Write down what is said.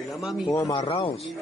O amarrados.